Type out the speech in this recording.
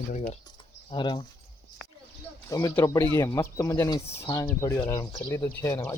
થોડી વાર આરામ. તો મિત્રો, પડી ગઈ મસ્ત મજાની સાંજ, થોડી વાર આરામ કરી લીધો છે અને.